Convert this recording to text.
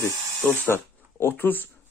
Dostlar, 30.